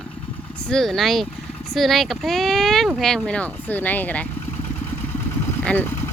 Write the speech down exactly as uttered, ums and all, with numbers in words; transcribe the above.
ซื้อในซื้อในก็แพงแพงพี่น้องซื้อในก็ได้ อัน